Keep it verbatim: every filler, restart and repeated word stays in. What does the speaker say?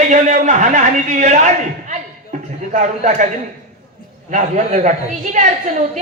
घेऊन येऊन हानाहानीची वेळ आली. आली. ती काढून टाकायची, नाजवान घर गाठायची. तिची बी अडचण होती.